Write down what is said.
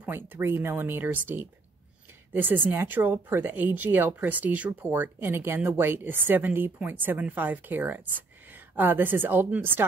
0.3 millimeters deep. This is natural per the AGL Prestige report, and again, the weight is 70.75 carats. This is Oldham.